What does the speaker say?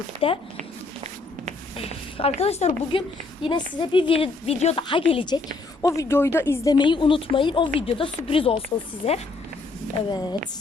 Birlikte. Arkadaşlar, bugün yine size bir video daha gelecek. O videoyu da izlemeyi unutmayın. O videoda sürpriz olsun size. Evet.